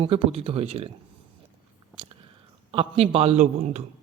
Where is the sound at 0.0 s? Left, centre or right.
Right.